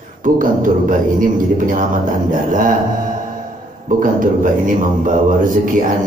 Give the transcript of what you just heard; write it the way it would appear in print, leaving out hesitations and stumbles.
Bukan turbah ini menjadi penyelamat Anda lah. Bukan turbah ini membawa rezeki Anda.